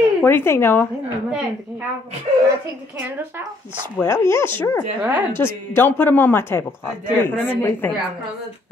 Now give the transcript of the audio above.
What do you think, Noah? Can I take the candles out? Well, yeah, sure. Just don't put them on my tablecloth, please. What do you think? Yeah, put on the